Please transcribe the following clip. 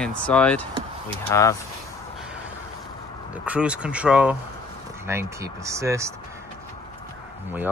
Inside we have the cruise control, lane keep assist, and we